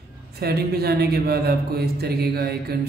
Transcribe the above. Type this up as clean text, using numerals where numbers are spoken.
Setting पे जाने के बाद आपको इस तरीके का आइकन।